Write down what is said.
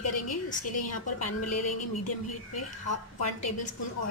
करेंगे। इसके लिए यहाँ पर पैन में ले लेंगे मीडियम हीट पे 1 टेबलस्पून ऑयल।